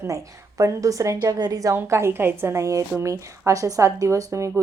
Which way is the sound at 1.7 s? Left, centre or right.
Right.